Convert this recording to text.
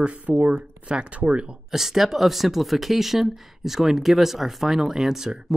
4 factorial. A step of simplification is going to give us our final answer.